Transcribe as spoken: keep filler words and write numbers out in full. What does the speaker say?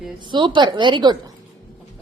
Super, very good.